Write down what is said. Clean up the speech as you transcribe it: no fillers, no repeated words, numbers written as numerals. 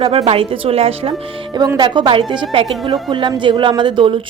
আবার বাড়িতে চলে আসলাম এবং দেখো বাড়িতে এসে প্যাকেটগুলো খুললাম, যেগুলো আমাদের দোল।